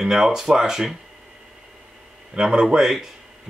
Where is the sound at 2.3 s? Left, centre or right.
Centre.